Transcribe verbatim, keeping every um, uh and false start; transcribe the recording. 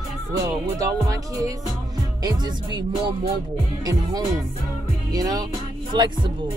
Well, with all of my kids, and just be more mobile and home, you know, flexible.